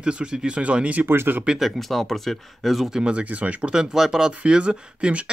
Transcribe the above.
Substituições ao início e depois de repente é que começaram a aparecer as últimas aquisições. Portanto, vai para a defesa. Temos